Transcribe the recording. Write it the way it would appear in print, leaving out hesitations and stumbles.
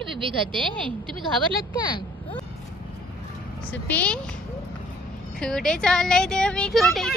बीबी खाते. तुम्ही घाबरलात का? सुपी, कुठे चाललंय तुम्ही? कुठे?